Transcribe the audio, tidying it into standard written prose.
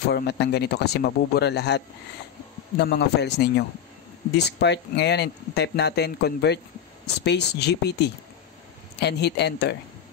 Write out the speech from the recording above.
Format ng ganito kasi mabubura lahat ng mga files ninyo. Diskpart, ngayon type natin convert space GPT and hit enter.